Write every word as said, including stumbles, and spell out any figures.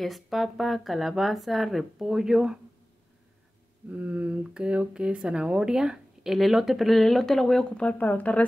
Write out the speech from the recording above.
Es papa, calabaza, repollo, mmm, creo que es zanahoria, el elote, pero el elote lo voy a ocupar para otra receta.